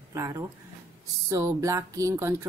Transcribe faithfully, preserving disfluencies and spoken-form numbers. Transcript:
Klaro? So, blocking control.